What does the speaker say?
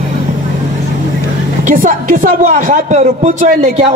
Ke sa boa gape gore potso e ne ke ya.